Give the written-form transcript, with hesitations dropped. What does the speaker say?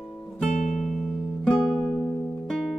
(no speech)